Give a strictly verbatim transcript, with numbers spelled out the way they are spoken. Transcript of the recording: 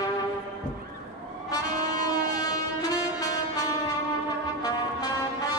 (no speech)